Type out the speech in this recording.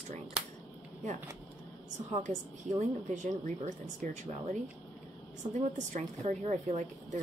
Strength. Yeah. So Hawk is healing, vision, rebirth, and spirituality. Something with the strength card here. I feel like